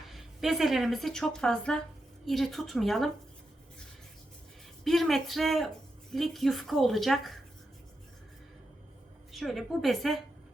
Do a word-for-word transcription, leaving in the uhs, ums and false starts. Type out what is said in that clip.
Bezelerimizi çok fazla iri tutmayalım. bir metrelik yufka olacak. Şöyle bu beze.